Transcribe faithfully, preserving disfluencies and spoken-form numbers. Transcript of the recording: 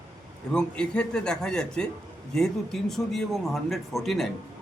এবং এক্ষেত্রে দেখা যাচ্ছে যেহেতু তিনশো দুই এবং hundred forty nine.